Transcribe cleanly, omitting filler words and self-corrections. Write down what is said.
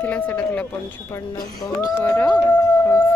ଥିଲା, ସେଟା ଥିଲା ପଞ୍ଚୁ ପାଣ୍ଡବଙ୍କର।